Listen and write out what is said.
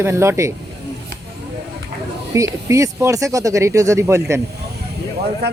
দেবেন লটে। পিস পড়ছে কত করে একটু যদি বলতেন?